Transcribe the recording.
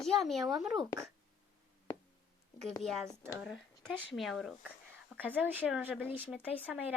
Ja miałam róg. Gwiazdor też miał róg. Okazało się, że byliśmy tej samej.